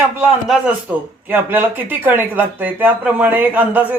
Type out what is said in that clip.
आपला अंदाज असतो की आपल्याला किती कणिक लागते, त्याप्रमाणे एक अंदाजे.